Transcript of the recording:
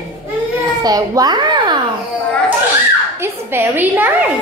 Say wow. It's very nice.